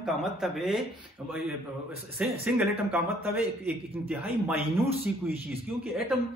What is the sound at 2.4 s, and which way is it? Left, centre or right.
A man's voice, centre.